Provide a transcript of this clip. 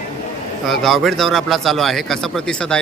गावभेट दौरा आपला चालू आहे, कसा प्रतिसाद आहे?